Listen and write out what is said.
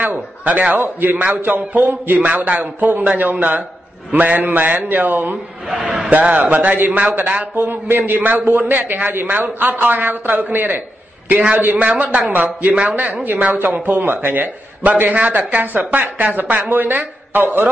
ហើយគេហៅយាយម៉ៅចុងភូមិ យាយម៉ៅដើមភូមិណាញោមណា មែនមែនញោម។ តើបើតែយាយម៉ៅកដាលភូមិ មានយាយម៉ៅ4នាក់ គេហៅយាយម៉ៅអត់ឲ្យហៅត្រូវគ្នាទេ គេហៅយាយម៉ៅមកដឹងមក យាយម៉ៅណា យាយម៉ៅចុងភូមិ ឃើញទេ? បើគេហៅតែកាសបៈ កាសបៈមួយណា អ